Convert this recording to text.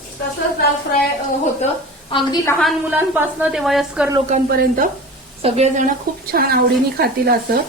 तसंच दाल फ्राय होतं. अगदी लहान मुलांपासून ते वयस्कर लोकांपर्यंत सगळेजण खूप छान आवडीने खातील असं.